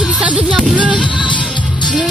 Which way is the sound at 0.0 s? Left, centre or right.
Right.